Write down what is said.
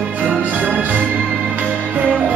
将相。